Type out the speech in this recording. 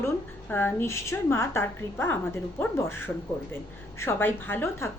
নিশ্চয় মা তার কৃপা আমাদের উপর বর্ষণ করবেন। সবাই ভালো থাকুন।